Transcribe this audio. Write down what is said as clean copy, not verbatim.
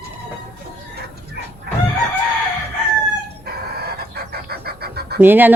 Nini, ano?